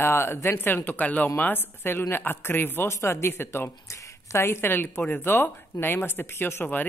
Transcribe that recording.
Δεν θέλουν το καλό μας, θέλουν ακριβώς το αντίθετο. Θα ήθελα λοιπόν εδώ να είμαστε πιο σοβαροί.